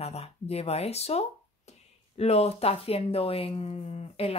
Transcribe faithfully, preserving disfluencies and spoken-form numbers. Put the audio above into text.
Nada, lleva eso. Lo está haciendo en, en la